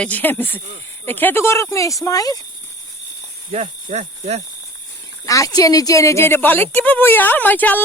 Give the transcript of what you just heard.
Cemiz. Kedi korkmuyor İsmail. Gel gel gel. Ah ceni ceni ceni balık gibi bu ya maşallah.